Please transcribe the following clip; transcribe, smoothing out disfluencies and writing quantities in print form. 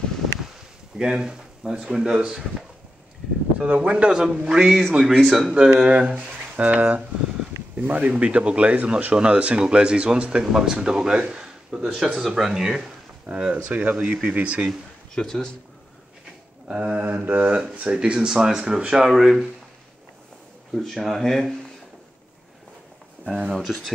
Again, nice windows. So the windows are reasonably recent. They might even be double glazed, I'm not sure. No, they're single glazed, these ones. I think there might be some double glazed. But the shutters are brand new. So you have the UPVC shutters. And say decent sized kind of shower room. Good shower here. And I'll just take